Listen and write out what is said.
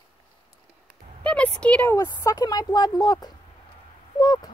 That mosquito was sucking my blood. Look. Look.